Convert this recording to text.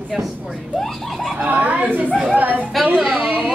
Guests for you. Hi, Mrs. Busby. Hello.